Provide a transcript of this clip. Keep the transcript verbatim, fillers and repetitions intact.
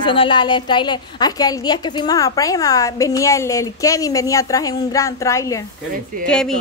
Sonó la, el tráiler. Ah, es que el día que fuimos a Prima venía el, el Kevin, venía atrás en un gran tráiler. Kevin. Kevin.